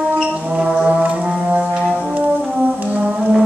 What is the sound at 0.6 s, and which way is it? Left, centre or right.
Music, centre.